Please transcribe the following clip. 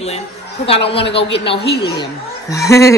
Because I don't want to go get no helium.